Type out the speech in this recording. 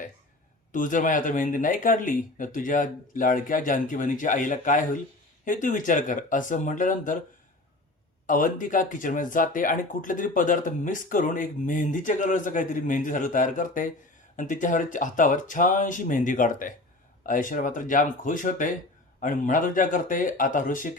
तू जर माझ्या हातात मेहंदी नाही काढली तर तुझ्या लाडक्या जानकी बहिणीच्या आईला काय होईल हे तू विचार कर. असं म्हटल्यानंतर अवंतिका किचनमध्ये जाते आणि कुठले तरी पदार्थ मिक्स करून एक मेहंदीच्या कलरचं काहीतरी मेहंदीसारखं तयार करते आणि तिच्या हातावर छानशी मेहंदी काढते. ऐश्वर्या मात्र जाम खुश होते आणि मनात विचार करते, आता ऋषी.